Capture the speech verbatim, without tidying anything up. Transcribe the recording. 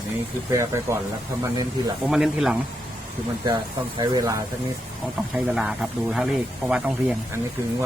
นี่คือแปลไปก่อนแล้วถ้ามันเน้นทีหลัง ผมมาเน้นทีหลัง คือมันจะต้องใช้เวลาสักนิด อ๋อต้องใช้เวลาครับดูถ้าเลขเพราะว่าต้องเรียง อันนี้คืองวด